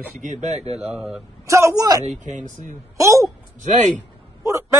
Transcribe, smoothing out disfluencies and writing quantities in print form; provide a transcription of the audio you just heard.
She get back that Tell her what? Jay came to see her. Who? Jay. Who the man?